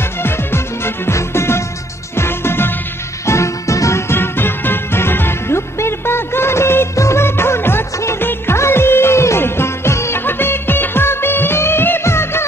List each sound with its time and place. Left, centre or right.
0.2 s music: left
3.3 s music: left
4.1 s music: left